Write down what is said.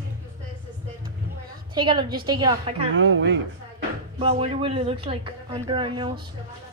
Take it off, just take it off. I can't. No, wait. But I wonder what it looks like under our nails.